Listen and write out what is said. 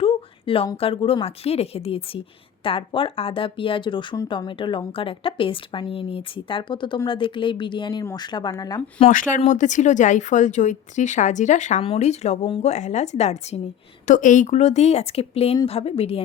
লঙ্কার গুঁড়ো মাখিয়ে রেখে দিয়েছি। তারপর আদা, পেঁয়াজ, রসুন, টমেটো, লঙ্কার একটা পেস্ট বানিয়ে নিয়েছি। তারপর তো তোমরা দেখলেই বিরিয়ানির মশলা বানালাম। মশলার মধ্যে ছিল জায়ফল, জয়িত্রী, সাজিরা, সামরিচ, লবঙ্গ, এলাচ, দারচিনি। তো এইগুলো দিয়েই আজকে প্লেনভাবে বিরিয়ানি।